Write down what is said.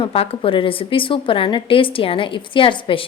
நம்ம பார்க்க போகிற ரெசிபி சூப்பரான டேஸ்டியான இஃப்தியார் ஸ்பெஷல்.